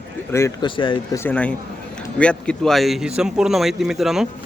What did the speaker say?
Rate कसे आहेत, कसे नाही, व्यात किती आहे, ही संपूर्ण माहिती मित्रांनो.